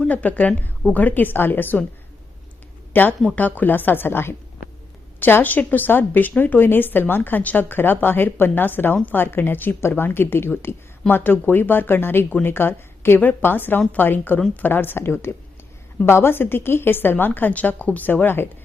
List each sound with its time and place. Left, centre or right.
0.1 s a woman's voice: left
2.9 s a woman's voice: left